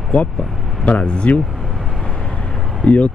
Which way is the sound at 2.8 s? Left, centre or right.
Left.